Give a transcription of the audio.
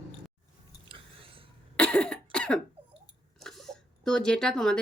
তো যেটা তোমাদের।